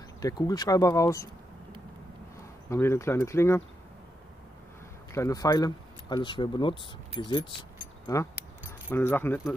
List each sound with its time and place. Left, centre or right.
0.2 s speech: centre
2.7 s speech: centre
5.1 s speech: centre
8.9 s speech: centre